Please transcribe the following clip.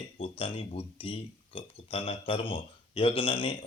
પોતાની બુદ્ધિ, પોતાના કર્મ, યજ્ઞને.